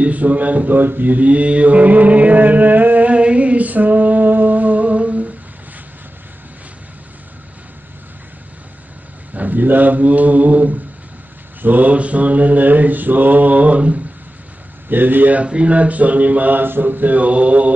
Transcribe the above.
Δεήσομεν το Κυρίο. Κύριε ελέησον. Αντιλαβού, σώσον ελέησον και διαφύλαξον ημάς ο Θεός.